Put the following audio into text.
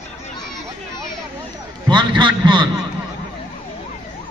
Ball shot ball.